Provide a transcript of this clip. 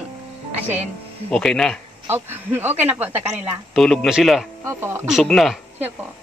Asin. Okay na. Okay na po sa kanila. Tulog na sila. Opo. Busog na. Siya po.